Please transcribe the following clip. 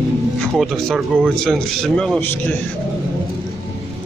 Входа в торговый центр Семеновский.